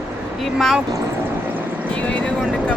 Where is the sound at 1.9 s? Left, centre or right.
Left.